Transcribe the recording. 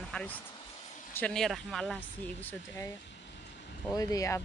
Naxariisto, janniyo raxma Allaha siiya. Igu soo duceeya hooyaday.